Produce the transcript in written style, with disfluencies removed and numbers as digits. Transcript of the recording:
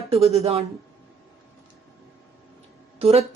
காட்டுவதுதான். துரத்தி.